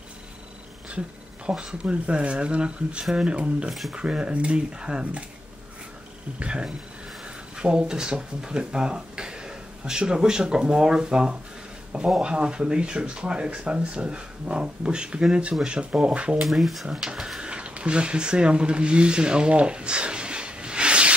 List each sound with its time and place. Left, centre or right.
0.8 s speech: right
6.4 s speech: right
16.4 s speech: centre; by 21.1 s right